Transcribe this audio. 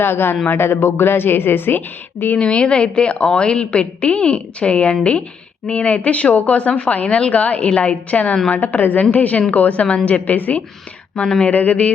లాగా అనమాట. అది బొగ్గులా చేసేసి దీని మీద అయితే ఆయిల్ పెట్టి చేయండి. నేనైతే షో కోసం ఫైనల్గా ఇలా ఇచ్చానమాట, ప్రజెంటేషన్ కోసం అని చెప్పేసి. మనం ఎరగదీ.